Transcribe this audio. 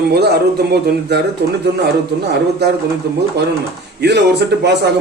9 69 96 91 61 66 99 11. இதில் ஒரு set pass ஆகும்.